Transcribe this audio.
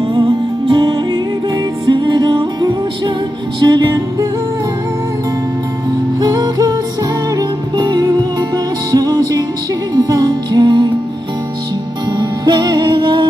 这一辈子都不想失恋的爱，何苦残忍逼我把手轻轻放开，星空回来。